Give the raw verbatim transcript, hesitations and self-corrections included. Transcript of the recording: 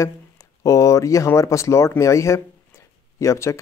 और ये हमारे पास लॉट में आई है, ये आप चेक।